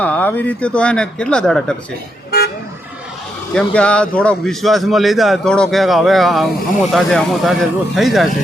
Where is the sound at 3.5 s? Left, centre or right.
Centre.